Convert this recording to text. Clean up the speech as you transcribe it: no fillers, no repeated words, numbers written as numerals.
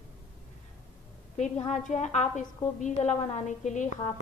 फिर यहाँ जो है आप इसको बी गला बनाने के लिए हाफ।